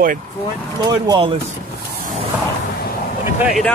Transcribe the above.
Floyd Wallace. Let me pat you down.